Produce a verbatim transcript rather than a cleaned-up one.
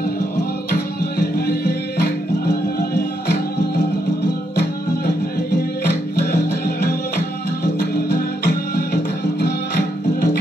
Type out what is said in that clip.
(no speech)